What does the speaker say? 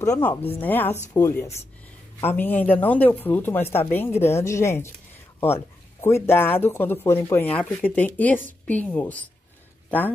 Pronobis, né? As folhas. A minha ainda não deu fruto, mas tá bem grande, gente. Olha, cuidado quando for empanhar, porque tem espinhos, tá?